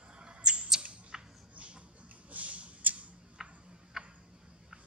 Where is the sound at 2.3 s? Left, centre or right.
Right.